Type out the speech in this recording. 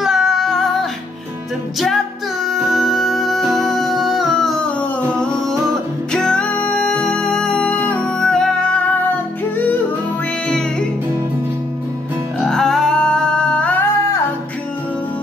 Terjatuh. Ku akui aku.